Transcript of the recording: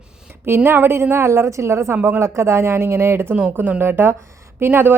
പിന്നെ അവിടെ ഇരുന്ന അല്ലറ ചില്ലറ സംഭവങ്ങളൊക്കെ ഇതാ ഞാനിങ്ങനെ എടുത്ത് നോക്കുന്നുണ്ട് കേട്ടോ. പിന്നെ അതുപോലെ.